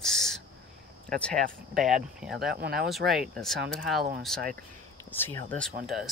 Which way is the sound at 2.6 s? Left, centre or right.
Right.